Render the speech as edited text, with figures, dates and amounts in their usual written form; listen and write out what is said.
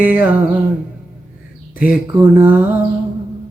আর থেকো না।